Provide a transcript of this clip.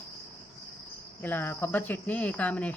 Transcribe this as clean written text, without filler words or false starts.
ఇలా కొబ్బరి చట్నీ కాంబినేషన్.